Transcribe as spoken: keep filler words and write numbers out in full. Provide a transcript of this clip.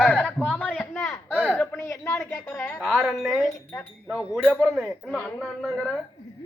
கோமாளி என்ன இப்ப நீ என்னன்னு கேக்குற? யார் அண்ணே? நான் கூடியா பிறந்தேன். என்ன அண்ணன் அண்ணங்கிற?